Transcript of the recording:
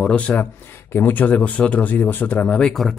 Amorosa que muchos de vosotros y de vosotras me habéis.